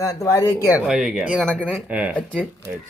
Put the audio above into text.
വാരി വെക്കുകയാണ്. വാരി വെക്കുകയാണ്. ഈ കണക്കിന് വെച്ച്.